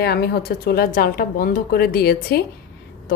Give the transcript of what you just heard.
আমি হচ্ছে চুলার জালটা বন্ধ করে দিয়েছি। তো।